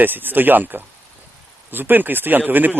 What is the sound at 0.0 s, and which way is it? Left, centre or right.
Speech, right.